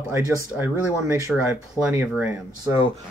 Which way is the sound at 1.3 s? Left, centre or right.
Centre.